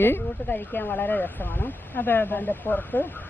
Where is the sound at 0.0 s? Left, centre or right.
Left.